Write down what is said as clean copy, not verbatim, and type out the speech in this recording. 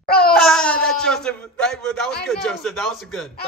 Ah, that Joseph, that was good, Joseph. That was good.